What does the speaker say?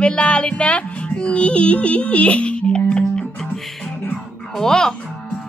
เวลาเลยนะงี้ โห